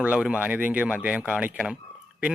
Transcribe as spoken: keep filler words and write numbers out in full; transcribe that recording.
ഒരു മാന്യതയെങ്കിലും അദ്ദേഹം കാണിക്കണം. പിന്നെ.